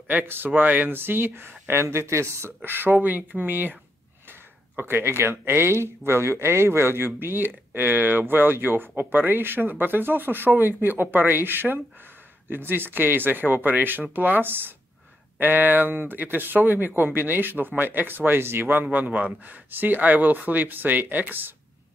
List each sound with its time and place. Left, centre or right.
0.1 s speech: right
2.6 s speech: right